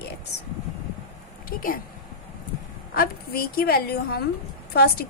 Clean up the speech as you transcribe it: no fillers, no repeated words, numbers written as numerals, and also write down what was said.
X, ठीक है। अब v की वैल्यू हम फर्स्ट।